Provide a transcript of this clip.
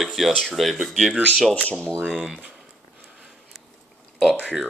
Yesterday, but give yourself some room up here.